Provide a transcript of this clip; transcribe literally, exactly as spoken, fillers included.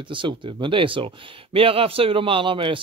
Lite sotigt, men det är så. Men jag rafsar ur de andra med.